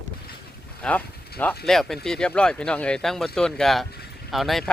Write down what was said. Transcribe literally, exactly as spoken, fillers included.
เอาเนาะแล้วเป็นที่เรียบร้อยพี่น้องเอ้ยทั้งบ่ต้นก็เอาใน